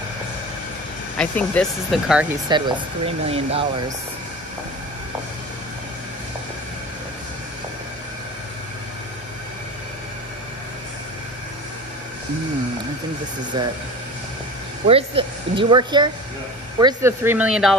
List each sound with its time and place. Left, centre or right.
1.1 s speech: centre
2.5 s speech: centre
13.5 s speech: centre
14.9 s speech: centre